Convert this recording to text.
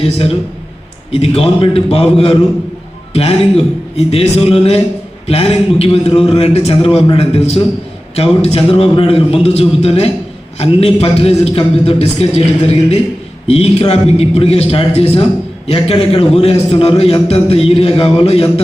చేశారు. ఇది గవర్నమెంట్ బాబు గారు ప్లానింగ్, ఈ దేశంలోనే ప్లానింగ్ ముఖ్యమంత్రి ఎవరు అంటే చంద్రబాబు నాయుడు అని తెలుసు. కాబట్టి చంద్రబాబు నాయుడు గారు ముందు చూపుతూనే అన్ని ఫర్టిలైజర్ కంపెనీతో డిస్కస్ చేయడం జరిగింది. ఈ క్రాపింగ్ ఇప్పటికే స్టార్ట్ చేసాం. ఎక్కడెక్కడ ఊరేస్తున్నారు, ఎంతెంత యూరియా కావాలో, ఎంత.